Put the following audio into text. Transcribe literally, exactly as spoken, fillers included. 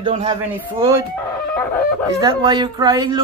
You don't have any food? Is that why you're crying,